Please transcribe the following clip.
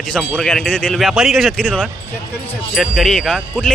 संपूर्ण गॅरंटी देतील. व्यापारी का शेतकरी दादा? शेतकरी आहे का? कुठले?